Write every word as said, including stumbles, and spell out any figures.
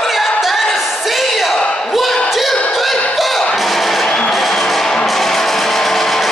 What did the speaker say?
Out there to see ya. One, two, three, four.